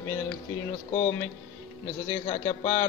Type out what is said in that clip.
Viene el alfil y nos come, nos hace jaque aparte.